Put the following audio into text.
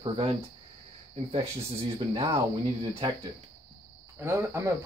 Prevent infectious disease, but now we need to detect it. And I'm going to